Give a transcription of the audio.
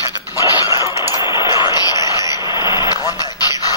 Had to punch them out. There were 8, I think. I want that kid.